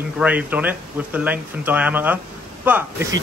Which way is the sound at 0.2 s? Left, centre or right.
Centre.